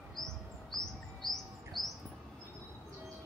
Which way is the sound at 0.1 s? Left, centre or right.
Centre.